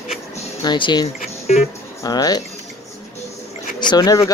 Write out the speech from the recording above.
19. Alright. So never got.